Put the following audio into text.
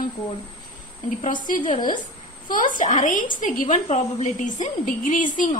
Code. And the procedure is, first arrange the given probabilities in decreasing